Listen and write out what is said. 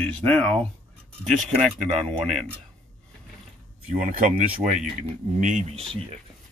Is now disconnected on one end. If you want to come this way, you can maybe see it.